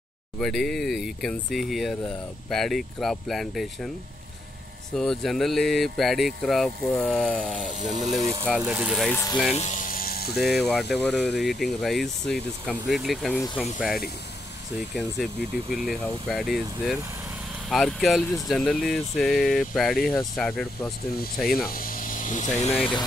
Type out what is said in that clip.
Everybody, you can see here paddy crop plantation. So generally paddy crop, generally we call that is rice plant. Today whatever we are eating rice, it is completely coming from paddy. So you can see beautifully how paddy is there. Archaeologists generally say paddy has started first in China. In China it